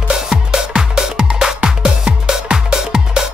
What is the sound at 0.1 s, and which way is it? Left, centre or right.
Music, centre.